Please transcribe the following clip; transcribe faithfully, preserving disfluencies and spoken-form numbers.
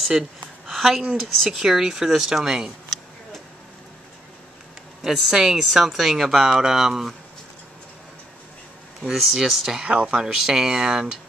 Heightened security for this domain. It's saying something about, um, this is just to help understand.